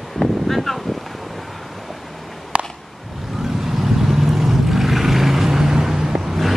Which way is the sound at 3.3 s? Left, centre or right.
Centre.